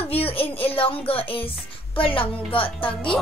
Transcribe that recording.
You in Ilonggo is palangga tagi.